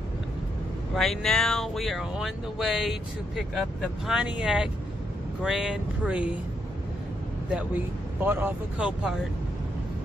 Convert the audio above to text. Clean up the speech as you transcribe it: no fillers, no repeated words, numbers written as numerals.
Right now, we are on the way to pick up the Pontiac Grand Prix that we bought off of Copart.